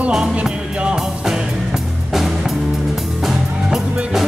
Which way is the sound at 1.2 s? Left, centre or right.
Centre.